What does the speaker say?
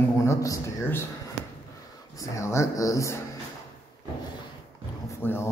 I'm going upstairs. See how that does. Hopefully I'll